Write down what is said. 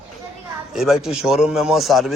এই বাইকটি showroom memo service.